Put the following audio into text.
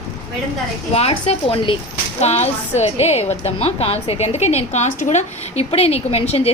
Madam గారు అయితే WhatsApp only, calls అయితే వద్దమ్మా. కాల్స్ అయితే, అందుకే నేను కాస్ట్ కూడా ఇప్పుడే నీకు మెన్షన్.